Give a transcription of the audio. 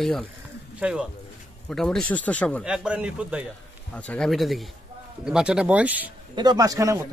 শাহিওয়াল। মোটামুটি সুস্থ সবল, একবারে নিখুঁত ভাইয়া। আচ্ছা, গাভীটা দেখি। বাচ্চাটা বয়স? এটা মাসখানের মতো।